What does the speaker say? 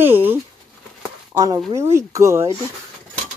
On a really good